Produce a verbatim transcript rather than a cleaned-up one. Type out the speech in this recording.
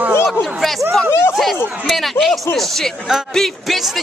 Fuck the rest, fuck the test. Man, I ace this shit. Beef, bitch.